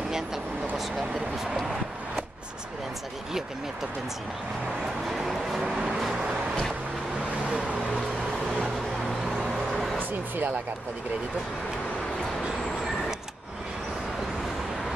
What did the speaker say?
Niente al mondo posso perdere vi faccio questa esperienza di io che metto benzina. Si infila la carta di credito.